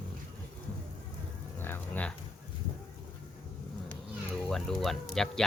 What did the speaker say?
งา งา ดูก่อน ดูก่อน ยักษ์ใหญ่